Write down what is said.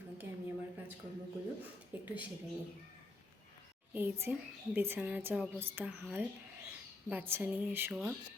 ফাঁকে আমি আমার কাজকর্মগুলো একটু সেরে নিই। এই যে বিছানার যা অবস্থা হাল, বাচ্চা নিয়ে শোয়া।